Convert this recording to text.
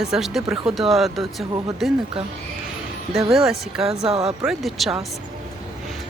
Я завжди приходила до цього годинника, дивилась і казала: пройде час.